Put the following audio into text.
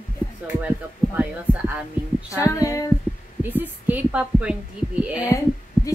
So, welcome po kayo sa aming channel. This is K-Popcorn TV and